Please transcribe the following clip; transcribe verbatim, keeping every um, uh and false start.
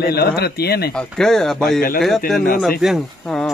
El otro tiene. Aquella, vaya, aquella tiene una bien. Ah.